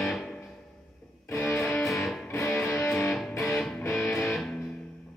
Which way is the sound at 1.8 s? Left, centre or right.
Centre.